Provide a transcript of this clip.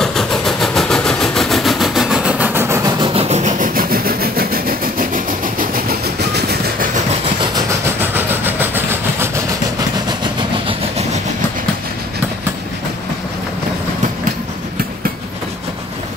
(no speech)